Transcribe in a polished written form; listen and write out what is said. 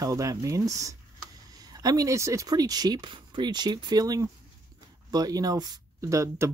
Hell that means. I mean, it's pretty cheap feeling, but you know, the